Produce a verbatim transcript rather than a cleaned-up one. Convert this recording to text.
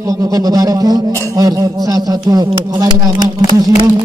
लोगों को मुबारक है और साथ साथ जो हमारे मेहमान खुसूसी हैं।